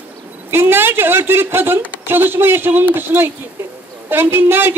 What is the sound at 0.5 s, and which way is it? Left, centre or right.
A woman's voice, right.